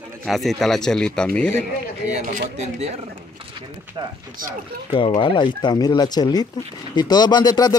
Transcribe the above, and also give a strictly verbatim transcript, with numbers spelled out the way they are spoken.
Así está la chelita, mire. Ella la va a atender. Cabal, ahí está, mire la chelita. Y todas van detrás de